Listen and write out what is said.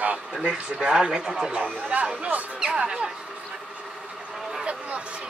Dan liggen ze daar lekker te luieren. Ja, klopt. Ja. Ik heb nog.